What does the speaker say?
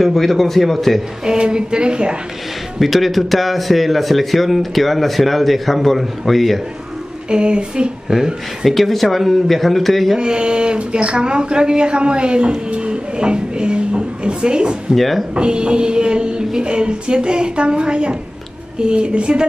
Un poquito, ¿cómo se llama usted? Victoria Ojeda. Victoria, tú estás en la selección que va al Nacional de Handball hoy día. Sí. ¿Eh? ¿En qué fecha van viajando ustedes ya? Viajamos, creo que viajamos el 6. ¿Ya? Y el 7 estamos allá. Y del 7 al